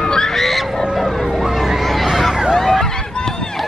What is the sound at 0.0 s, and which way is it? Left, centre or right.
Fowl, centre.